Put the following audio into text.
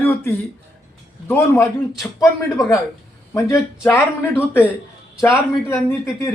होती 2 वाजून 56 मिनिट बघावे, म्हणजे 4 मिनिट होते. 4 मिनिट त्यांनी तिथे.